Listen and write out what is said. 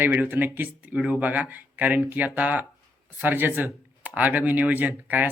Video, तर नक्कीच video बघा, कारण की आता सर्जाचं आगामी नियोजन काय.